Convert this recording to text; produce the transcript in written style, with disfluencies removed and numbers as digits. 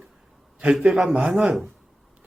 될 때가 많아요.